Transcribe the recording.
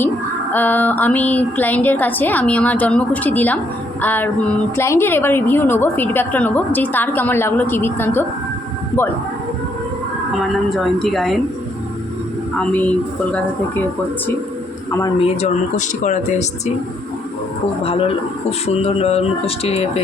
আমি ক্লায়েন্টের কাছে আমি আমার জন্মকুষ্ঠী দিলাম, আর ক্লায়েন্টের এবার রিভিউ নেবো, ফিডব্যাকটা নেবো যে তার কেমন লাগলো, কী বৃত্তান্ত বল। আমার নাম জয়ন্তী গায়েন, আমি কলকাতা থেকে করছি। আমার মেয়ের জন্মকোষ্ঠী করাতে এসেছি। খুব ভালো, খুব সুন্দর জন্মকোষ্ঠী।